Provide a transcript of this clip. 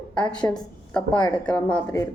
Actions தப்பாக எடுக்கிற மாதிரி இருக்கும்.